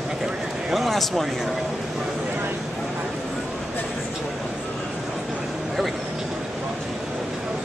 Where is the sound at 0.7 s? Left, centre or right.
Centre.